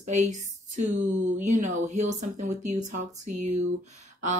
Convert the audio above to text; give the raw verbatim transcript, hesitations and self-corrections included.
Space to, you know, heal something with you, talk to you. Um,